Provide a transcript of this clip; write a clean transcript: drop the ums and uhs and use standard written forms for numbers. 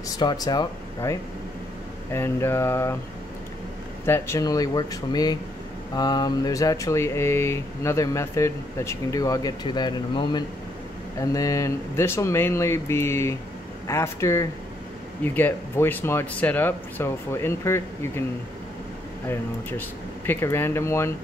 Starts out, right? And that generally works for me. There's actually another method that you can do. I'll get to that in a moment. And then this will mainly be after you get VoiceMod set up. So for input, you can, I don't know, just pick a random one.